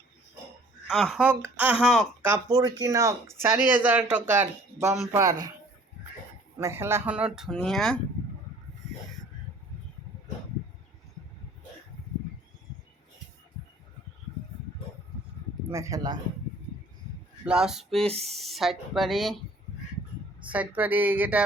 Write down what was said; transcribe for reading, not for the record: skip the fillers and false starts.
আহক আহক, কাপোৰ কিনক 4000 টকাত বাম্পাৰ। মেখেলাখনো ধুনীয়া। মেখেলা, blouse piece, side পাৰি, চাইড পাৰি এইকেইটা।